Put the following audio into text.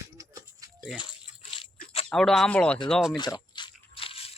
આવડો આંબળો છે, જો મિત્રો.